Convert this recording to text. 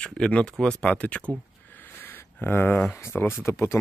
Jednotku a zpátečku. Stalo se to potom,